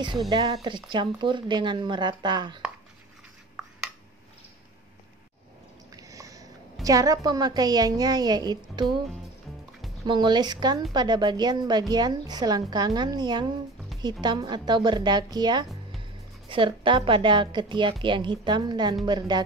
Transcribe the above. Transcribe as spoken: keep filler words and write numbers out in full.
Sudah tercampur dengan merata. Cara pemakaiannya yaitu mengoleskan pada bagian-bagian selangkangan yang hitam atau berdaki ya, serta pada ketiak yang hitam dan berdaki.